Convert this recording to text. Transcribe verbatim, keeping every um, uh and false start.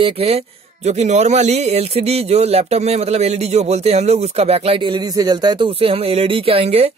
एक है जो कि normally L C D जो लैपटॉप में मतलब L E D जो बोलते हैं हम लोग, उसका backlight L E D से जलता है, तो उसे हम L E D कहेंगे।